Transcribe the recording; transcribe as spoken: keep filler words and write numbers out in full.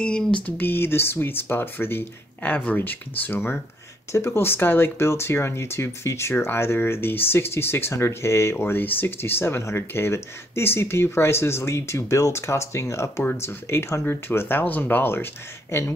Seems to be the sweet spot for the average consumer. Typical Skylake builds here on YouTube feature either the sixty-six hundred K or the sixty-seven hundred K, but these C P U prices lead to builds costing upwards of eight hundred to a thousand dollars, and